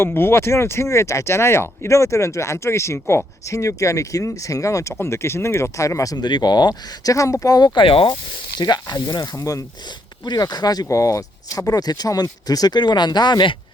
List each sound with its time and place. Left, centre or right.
0.0 s speech: left
6.1 s speech: left
7.1 s speech: left
9.3 s speech: left
10.2 s speech: left
10.8 s speech: left